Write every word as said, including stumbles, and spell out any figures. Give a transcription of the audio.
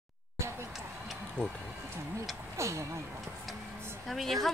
そうじゃないわ。ちなみに。